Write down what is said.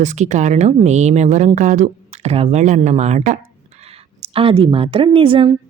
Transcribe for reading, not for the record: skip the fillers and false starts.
కి కారణం మేమెవ్వరం కాదు, రవ్వళ్ళన్నమాట. అది మాత్రం నిజం.